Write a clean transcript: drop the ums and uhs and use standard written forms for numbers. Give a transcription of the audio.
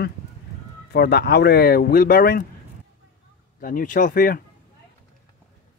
For the outer wheel bearing, the new shelf here.